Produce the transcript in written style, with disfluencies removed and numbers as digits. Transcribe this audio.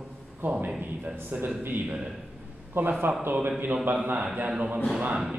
Come vivere, saper vivere, come ha fatto Peppino Barnà che ha 91 anni.